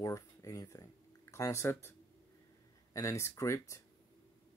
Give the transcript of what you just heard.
Worth anything. Concept and then script.